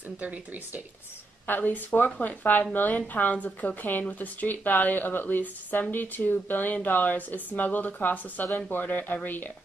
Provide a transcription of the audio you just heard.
In 33 states. At least 4.5 million pounds of cocaine with a street value of at least $72 billion is smuggled across the southern border every year.